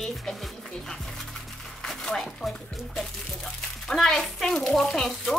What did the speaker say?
Frais de livraison. Ouais, j'ai payé frais de livraison. On a les 5 gros pinceaux.